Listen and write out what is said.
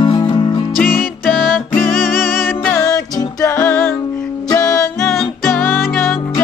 Cinta kena cinta, jangan tanya.